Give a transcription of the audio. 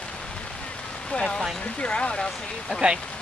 Well, if you're out, I'll pay you. Okay.